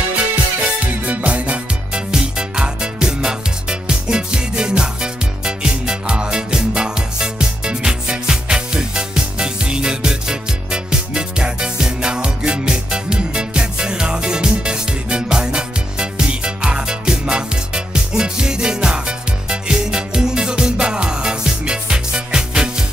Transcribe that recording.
Das Leben bei Nacht wie abgemacht und jede Nacht in all den Bars mit Sex erfüllt, die Sinne betritt, mit Katzenaugen, mit Katzenaugen. Das Leben bei Nacht wie abgemacht und jede Nacht in unseren Bars mit Sex erfüllt.